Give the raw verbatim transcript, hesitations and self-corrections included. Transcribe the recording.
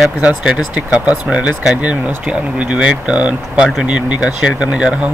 आपके साथ स्टैटिस्टिक का first merit list Quaid University under graduate fall twenty twenty का शेयर करने जा रहा हूँ।